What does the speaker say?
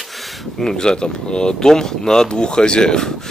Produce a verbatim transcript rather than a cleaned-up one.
Ну, не знаю, там, дом на двух хозяев.